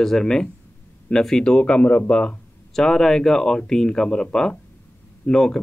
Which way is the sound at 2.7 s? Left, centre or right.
Centre.